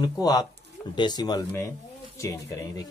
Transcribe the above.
इनको आप डेसिमल में चेंज करेंगे। देखिए।